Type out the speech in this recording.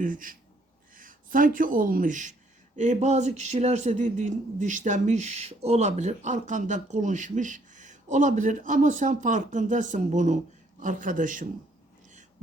Sanki olmuş. Bazı kişiler seni dişlemiş olabilir, arkandan konuşmuş olabilir ama sen farkındasın bunu arkadaşım.